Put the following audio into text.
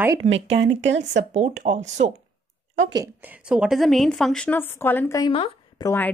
Mechanical support also. Okay, so what is the main function of collenchyma? Provide